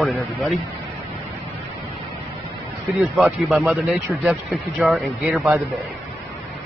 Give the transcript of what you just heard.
Morning, everybody. This video is brought to you by Mother Nature, Deb's Cookie Jar, and Gator by the Bay.